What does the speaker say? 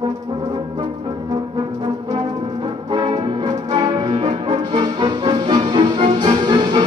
(no speech)